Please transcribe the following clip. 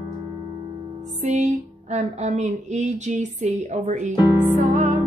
C, I mean E, G, C over E.